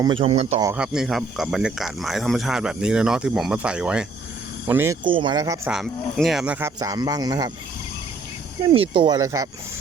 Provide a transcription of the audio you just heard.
มาชมกันต่อครับนี่ครับกับบรรยากาศหมายธรรมชาติแบบนี้เลยเนาะที่ผมมาใส่ไว้ วันนี้กู้มาแล้วครับสามแงบนะครับสามบ้างนะครับ ไม่มีตัวเลยครับ